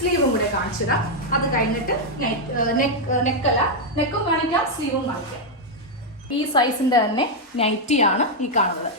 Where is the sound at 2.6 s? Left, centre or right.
Left.